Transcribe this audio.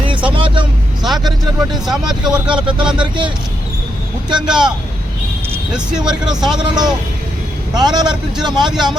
ఈ సమాజం సహకరించినటువంటి సామాజిక వర్గాల పెద్దలందరికీ, ముఖ్యంగా ఎస్సీ వర్గీకరణ సాధనలో ప్రాణాలు అర్పించిన మాదిగ.